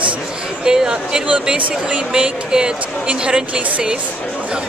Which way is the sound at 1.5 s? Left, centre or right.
Centre.